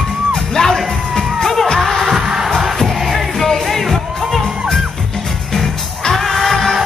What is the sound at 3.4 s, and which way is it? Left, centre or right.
Music, centre.